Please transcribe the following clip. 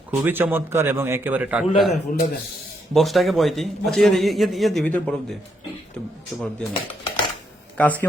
খুবই চমৎকার এবং একেবারে টাটকা। ফুলটা দেন, ফুলটা দেন। বক্সটাকে বইতি। আচ্ছা, ইয়ে দিয়ে ভিতরে বরফ দিয়ে, একটু বরফ দিয়ে নেই। কাজ কি?